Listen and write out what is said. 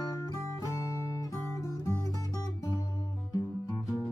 (no speech)